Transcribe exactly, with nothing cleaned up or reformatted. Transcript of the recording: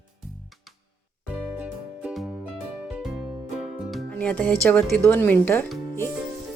आणि आता ह्याच्यावरती दोन मिनटं ही.